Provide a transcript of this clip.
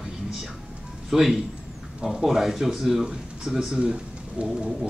影响，所以后来就是这个是我。